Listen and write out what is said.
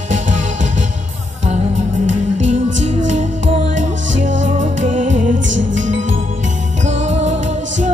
红灯酒馆小家市，可惜。